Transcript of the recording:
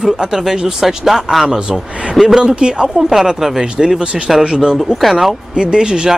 Através do site da Amazon. Lembrando que ao comprar através dele você estará ajudando o canal e desde já.